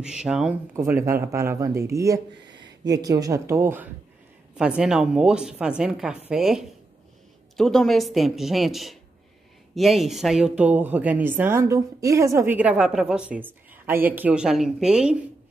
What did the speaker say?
Chão, que eu vou levar lá pra lavanderia. E aqui eu já tô fazendo almoço, fazendo café, tudo ao mesmo tempo, gente. E é isso, aí eu tô organizando e resolvi gravar pra vocês. Aí aqui eu já limpei.